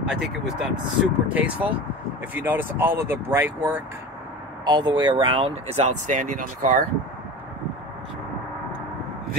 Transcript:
I think it was done super tasteful. If you notice, all of the bright work all the way around is outstanding on the car.